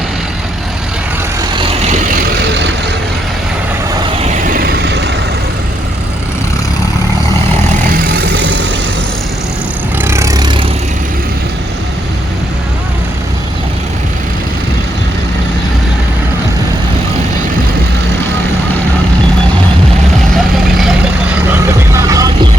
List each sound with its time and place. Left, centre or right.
4.4 s vehicle: right
8.1 s vehicle: right
10.0 s vehicle: centre
20.3 s vehicle: centre
21.9 s vehicle: centre